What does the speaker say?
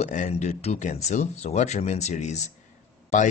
And 2 cancel. So what remains here is pi.